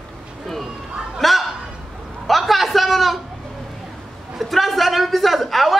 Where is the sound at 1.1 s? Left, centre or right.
Centre.